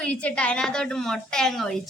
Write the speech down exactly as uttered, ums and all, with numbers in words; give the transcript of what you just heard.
ഒഴിച്ചിട്ട് അതിനകത്തോട്ട് മുട്ട അങ്ങ് ഒഴിച്ചു.